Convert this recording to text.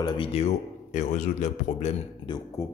La vidéo et résoudre les problèmes de coupe.